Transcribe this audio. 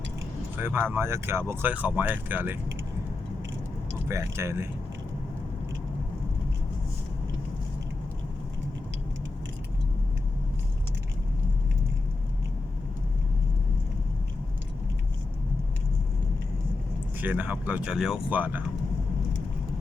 เคยผ่านมาจากเถื่อบ่เคยเข้ามาจากเถื่อเลย บ่แปลกใจเลย โอเคนะครับ เราจะเลี้ยวขวานะครับ